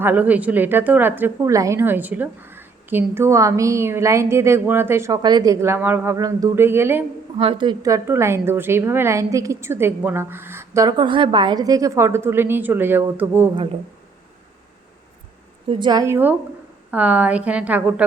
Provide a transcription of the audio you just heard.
ভালো হয়েছিল। এটাতেও রাত্রে খুব লাইন হয়েছিল, কিন্তু আমি লাইন দিয়ে দেখবো না, তাই সকালে দেখলাম। আর ভাবলাম দূরে গেলে হয়তো একটু আধটু লাইন দেবো, সেইভাবে লাইন দিয়ে কিচ্ছু দেখবো না, দরকার হয় বাইরে থেকে ফটো তুলে নিয়ে চলে যাবো, তবুও ভালো। তো যাই হোক, এখানে ঠাকুরটা।